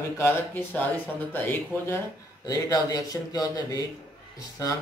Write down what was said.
अभिकारक की सारी सांद्रता एक हो जाए, rate of reaction क्या हो जाए, रेट।